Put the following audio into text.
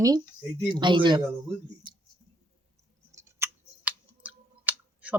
এই যে।